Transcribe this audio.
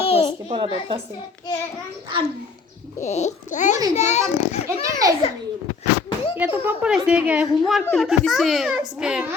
আজকে পড়া দরকার। এত কম পড়াইছে, হোমওয়ার্ক কি দিছে আজকে?